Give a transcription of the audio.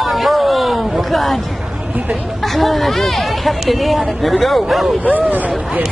Oh, good. Good. Kept it in. Here we go.